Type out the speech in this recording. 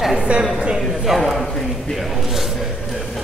17 people that.